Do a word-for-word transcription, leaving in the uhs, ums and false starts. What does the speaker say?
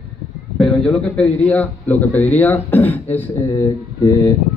Pero yo lo que pediría, lo que pediría es eh, que.